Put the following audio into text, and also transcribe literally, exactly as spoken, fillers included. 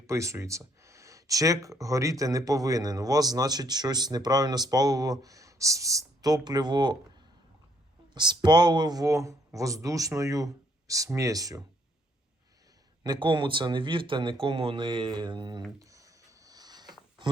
Підписується. Чек горіти не повинен. У вас, значить, щось неправильно з паливо, з топливо, з паливо воздушною смесью. Нікому це не вірте, нікому не.